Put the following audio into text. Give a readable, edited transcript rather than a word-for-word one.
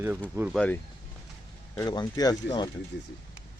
ফুফুর বাড়ি। কাকা, ভাঙতি আছে তো আমার? দিতেছি।